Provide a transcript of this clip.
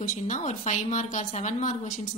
Question தான். ஒரு 5 mark or 7 mark questions.